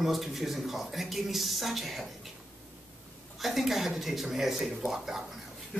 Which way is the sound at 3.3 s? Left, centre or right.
Centre.